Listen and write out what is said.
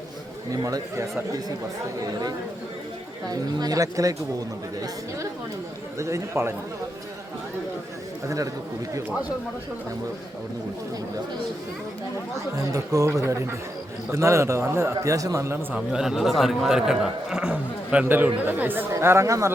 ഇനി നമ്മൾ KSRTC bus കയറി നിലക്കലേക്ക് പോകുന്നുണ്ട് ഗൈസ്. അത് കഴിഞ്ഞ് പളനി. അതിന്റെ ഇടയ്ക്ക് കുളിക്കുക, നമ്മൾ അവിടുന്ന് കുളിച്ചിട്ടില്ല. എന്തൊക്കെയോ പരിപാടിയുണ്ട്. എന്നാലും കേട്ടോ, നല്ല അത്യാവശ്യം നല്ലോണം സ്വാമിമാരുണ്ട്. തിരക്കണ്ട, ഫ്രണ്ടിലും ഉണ്ട് ഗൈസ്. ഇറങ്ങാൻ നല്ല.